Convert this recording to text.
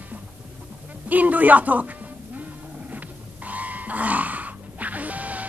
Induljatok!